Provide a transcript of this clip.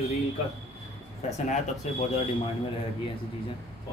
Reel का fashion आया तब से बहुत ज़्यादा डिमांड में रह गई है ऐसी चीज़ें।